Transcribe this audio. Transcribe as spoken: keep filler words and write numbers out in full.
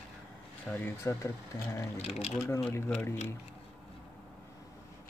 सारी एक साथ रखते हैं। ये देखो गोल्डन वाली गाड़ी।